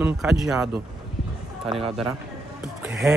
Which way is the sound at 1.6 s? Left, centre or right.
Centre.